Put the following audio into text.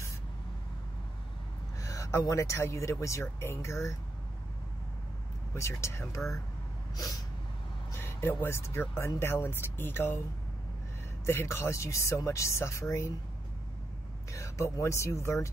I want to tell you that it was your anger, it was your temper, and it was your unbalanced ego that had caused you so much suffering. But once you learned